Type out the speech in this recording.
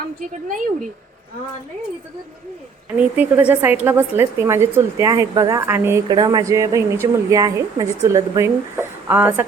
आमच्या इकडे नाही एवढी. आणि इथे इकडं ज्या साईडला बसलेत ती माझे चुलते आहेत बघा. आणि इकडं माझ्या बहिणीची मुलगी आहे, माझी चुलत बहीण.